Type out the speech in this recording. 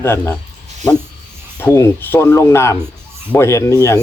นั่นน่ะ มันพุ่งส้นลงน้ำบ่เห็นอีหยัง